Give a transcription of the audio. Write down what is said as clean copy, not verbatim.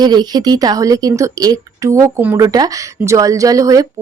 রেখে দিই তাহলে কিন্তু একটুও কুমড়োটা জল জল হয়ে।